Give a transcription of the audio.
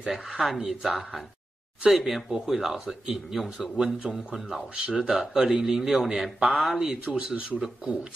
在汉译杂函。这边博慧老师引用是温宗坤老师的2006年巴利注释书的古。